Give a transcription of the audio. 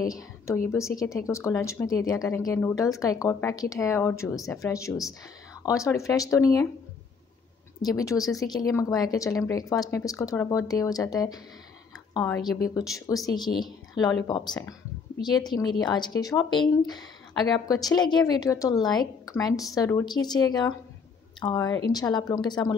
तो ये भी उसी के थे कि उसको लंच में दे दिया करेंगे। नूडल्स का एक और पैकेट है और जूस है, फ्रेश जूस, और सॉरी फ्रेश तो नहीं है, ये भी जूस इसी के लिए मंगवाया कि चलें ब्रेकफास्ट में भी इसको थोड़ा बहुत दे हो जाता है। और ये भी कुछ उसी की लॉलीपॉप्स हैं। ये थी मेरी आज की शॉपिंग। अगर आपको अच्छी लगी है वीडियो तो लाइक कमेंट ज़रूर कीजिएगा और इंशाल्लाह आप लोगों के साथ।